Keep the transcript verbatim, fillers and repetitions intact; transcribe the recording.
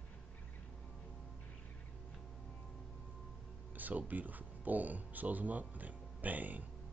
So beautiful. Boom. Slows him up, and then bang.